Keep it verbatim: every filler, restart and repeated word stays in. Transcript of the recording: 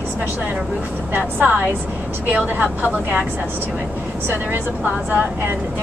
Especially on a roof that size, to be able to have public access to it. So there is a plaza, and